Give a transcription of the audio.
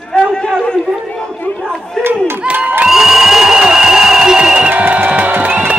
Eu quero viver em outro Brasil!